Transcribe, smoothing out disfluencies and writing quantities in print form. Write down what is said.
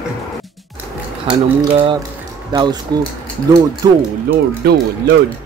ها، نو مونږ دا اوس کو لوډو لوډو لوډو.